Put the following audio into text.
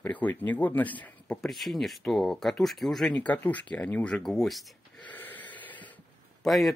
Приходит в негодность по причине, что катушки уже не катушки, они уже гвоздь. Поэтому